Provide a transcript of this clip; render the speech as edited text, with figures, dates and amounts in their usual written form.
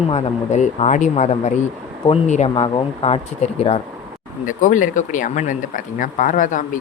மாதம் முதல் ஆடி மாதம் வரை பொன்னிறமாகவும் காட்சி தருகிறார். இந்த கோவிலில் இருக்கக்கூடிய அம்மன் வந்து பார்த்திங்கன்னா பார்வதாம்பிகை.